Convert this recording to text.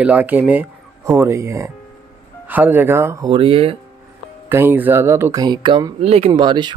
इलाके में हो रही है। हर जगह हो रही है, कहीं ज़्यादा तो कहीं कम, लेकिन बारिश।